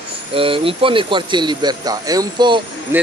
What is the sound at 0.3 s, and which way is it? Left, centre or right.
Speech, right.